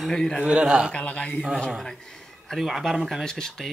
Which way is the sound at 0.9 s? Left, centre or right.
Left.